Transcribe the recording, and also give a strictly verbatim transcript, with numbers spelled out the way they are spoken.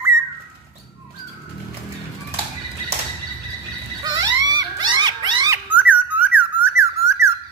(no speech)